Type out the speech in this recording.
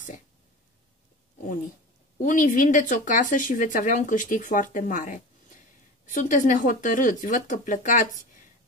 Unii vindeți o casă și veți avea un câștig foarte mare. Sunteți nehotărâți, văd că plecați.